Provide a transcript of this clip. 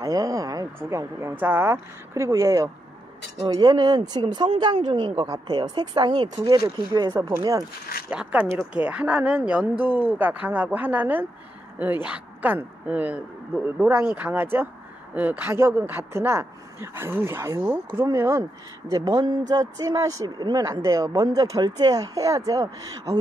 아유, 구경, 구경. 자, 그리고 얘요. 얘는 지금 성장 중인 것 같아요. 색상이 두 개를 비교해서 보면 약간 이렇게 하나는 연두가 강하고 하나는 약간 노랑이 강하죠. 가격은 같으나, 아유, 야유, 그러면 이제 먼저 찜하시면 안 돼요. 먼저 결제해야죠. 아유.